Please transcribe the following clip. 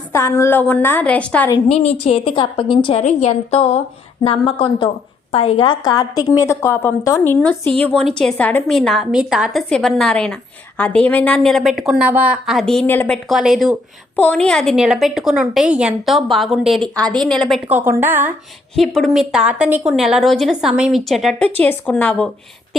స్థానంలో ఉన్న రెస్టారెంట్ని నీ చేతికి అప్పగించారు ఎంతో నమ్మకంతో. పైగా కార్తీక్ మీద కోపంతో నిన్ను సీఈఓని చేశాడు మీ తాత శివనారాయణ. అదేమైనా నిలబెట్టుకున్నావా? అది నిలబెట్టుకోలేదు. పోనీ అది నిలబెట్టుకుని ఉంటే ఎంతో బాగుండేది. అది నిలబెట్టుకోకుండా ఇప్పుడు మీ తాత నీకు నెల రోజులు సమయం ఇచ్చేటట్టు చేసుకున్నావు.